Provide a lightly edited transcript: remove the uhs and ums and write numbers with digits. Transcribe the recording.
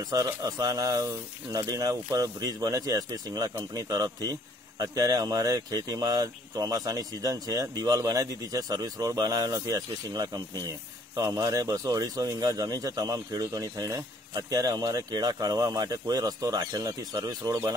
Sir, અસાના નદીના ઉપર bridge બને છે એસપી સિંગલા કંપની તરફથી. અત્યારે અમારે ખેતીમાં ચોમાસાની સિઝન છે, દિવાલ બનાવી દીધી છે, સર્વિસ રોડ બનાવ્યો નથી એસપી સિંગલા કંપનીએ. તો અમારે 200-250 વીંગા જમીન છે તમામ ખેડૂતોની થઈને. અત્યારે અમારે કેળા કાઢવા માટે કોઈ રસ્તો રાખેલ નથી, સર્વિસ રોડ.